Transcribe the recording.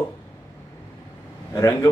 रंग.